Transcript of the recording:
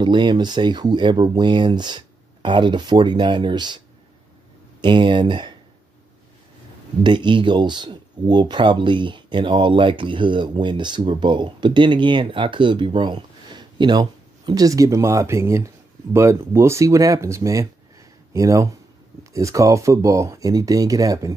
The limb and say whoever wins out of the 49ers and the Eagles will probably, in all likelihood, win the Super Bowl. But then again, I could be wrong. You know, I'm just giving my opinion, but we'll see what happens, man. You know, it's called football. Anything can happen.